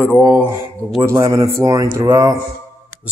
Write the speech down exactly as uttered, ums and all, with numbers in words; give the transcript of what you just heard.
All the wood laminate flooring throughout.